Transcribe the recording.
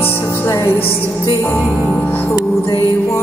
A place to be who they want.